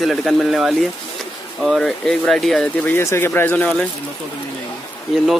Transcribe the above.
लटकन मिलने वाली है। और एक वैरायटी आ जाती है भैया, इसका क्या प्राइस होने वाले हैं? ये 900 रुपये मिल जाएगी। ये 900।